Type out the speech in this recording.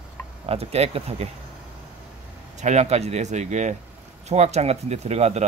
아주 깨끗하게 잔량까지 돼서 이게 소각장 같은 데 들어가더라.